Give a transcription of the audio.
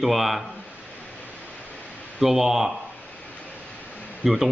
ตัววอ อยู่ตรง